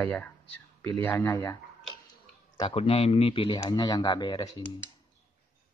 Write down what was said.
Ya pilihannya ya. Takutnya ini pilihannya yang nggak beres ini.